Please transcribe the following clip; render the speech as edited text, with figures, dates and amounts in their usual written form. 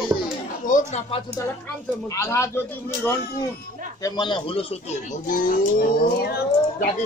হোক না পাছু, তাহলে কাম ছে মোর। আলহা যদি মুই রনকুন, তে মানে হলো সতো হবো। যাকে।